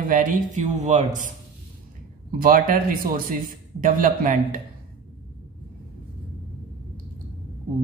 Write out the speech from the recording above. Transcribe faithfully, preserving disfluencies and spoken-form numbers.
Very few words. Water resources development.